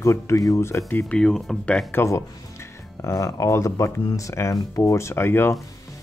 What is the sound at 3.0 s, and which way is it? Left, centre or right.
Speech, left.